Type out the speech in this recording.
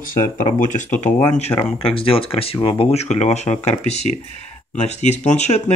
По работе с Total Launcher, как сделать красивую оболочку для вашего CarPC. Значит, есть планшетные.